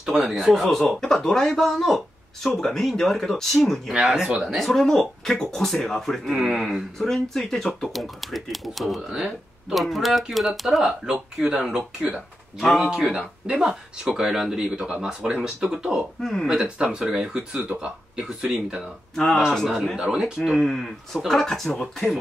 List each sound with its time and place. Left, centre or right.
0.2 s speech: centre
0.7 s speech: centre
3.9 s speech: centre
4.6 s speech: centre
6.3 s speech: centre
7.0 s speech: centre
10.9 s speech: centre
16.2 s speech: centre
16.4 s speech: centre
19.7 s speech: centre
20.0 s speech: centre
20.3 s speech: centre